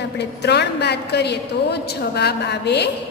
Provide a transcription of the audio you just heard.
આપણે 3 બાદ કરીએ તો જવાબ આવે.